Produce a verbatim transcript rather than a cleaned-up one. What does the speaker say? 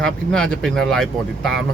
ครับคลิปหน้าจะเป็นอะไรโปรดติดตาม